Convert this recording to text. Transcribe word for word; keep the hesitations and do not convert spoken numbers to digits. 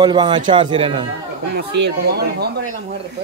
Van a echar, Sirena. ¿Cómo así? El Como los hombres y la mujer después.